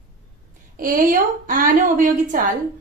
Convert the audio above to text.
എയോ ആനോ ഉപയോഗിച്ചാൽ.